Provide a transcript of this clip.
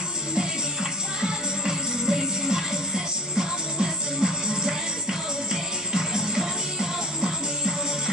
Maybe he's driving me crazy. My obsession, come western, dance all day. Rodeo, Romeo.